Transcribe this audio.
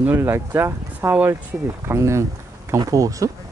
오늘 날짜 4월 7일 강릉 경포호수.